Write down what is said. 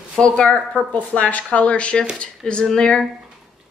FolkArt Purple Flash Color Shift is in there.